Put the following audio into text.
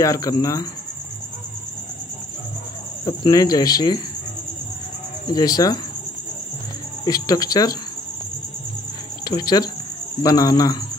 तैयार करना, अपने जैसा स्ट्रक्चर बनाना।